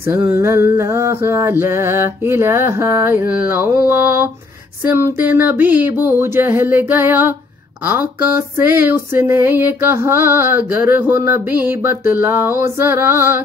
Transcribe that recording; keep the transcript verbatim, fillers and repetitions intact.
सल्लल्लाहु ला इलाहा इल्लल्लाह। सिमत नबी अबू जहल गया, आका से उसने ये कहा, अगर हो नबी बतलाओ जरा।